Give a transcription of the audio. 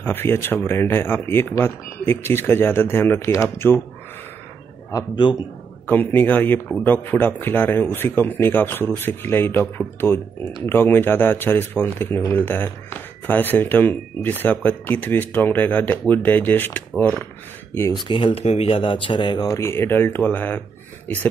काफ़ी अच्छा ब्रांड है। आप एक चीज़ का ज़्यादा ध्यान रखिए, आप जो कंपनी का ये डॉग फूड आप खिला रहे हैं उसी कंपनी का आप शुरू से खिलाइए डॉग फूड, तो डॉग में ज़्यादा अच्छा रिस्पॉन्स देखने को मिलता है। 5 सिस्टम जिससे आपका टीथ भी स्ट्रॉन्ग रहेगा, वो डाइजेस्ट और ये उसके हेल्थ में भी ज़्यादा अच्छा रहेगा। और ये एडल्ट वाला है, इससे।